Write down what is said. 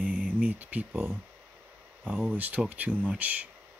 meet people, I always talk too much.